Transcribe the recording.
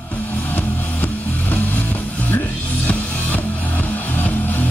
(no speech)